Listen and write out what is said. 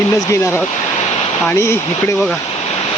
जिन्नस घेणार आहोत. आणि इकडे बघा.